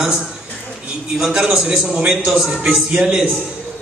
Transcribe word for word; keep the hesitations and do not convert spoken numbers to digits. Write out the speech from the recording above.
Y, y bancarnos en esos momentos especiales.